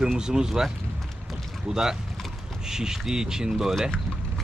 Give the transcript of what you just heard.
Kırmızımız var. Bu da şiştiği için böyle.